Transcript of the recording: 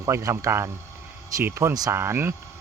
ก็จะทำการ ฉีดพ่นสาร